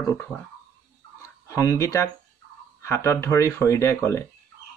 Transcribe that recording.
উঠোৱা। সংগীতাক হাতত ধৰি ফৰিদাই ক'লে।